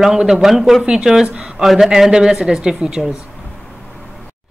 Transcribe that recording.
Along with the one core features or the another with the suggestive features.